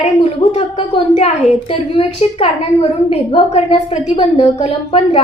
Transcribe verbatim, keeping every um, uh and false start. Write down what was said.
मूलभूत हक्क कोणते आहेत? तर विवक्षित कारणांवरून भेदभाव करण्यास प्रतिबंध, कलम पंधरा.